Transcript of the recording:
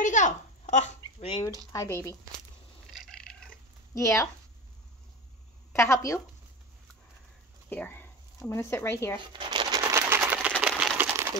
Where'd he go? Oh, rude. Hi, baby. Yeah? Can I help you? Here. I'm going to sit right here.